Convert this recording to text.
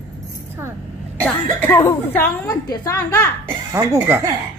सांग. सांग म्हणते, सांगा. सांगू का?